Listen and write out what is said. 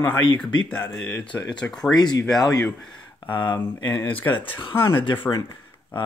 Know how you could beat that. It's a crazy value, and it's got a ton of different